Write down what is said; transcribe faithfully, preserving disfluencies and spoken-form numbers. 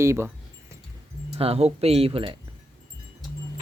บ่ ห้าหกปีพู้นแหละ